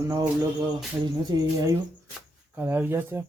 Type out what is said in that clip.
નવો બ્લોગ હજી નથી આવ્યો, કાલે આવી જશે.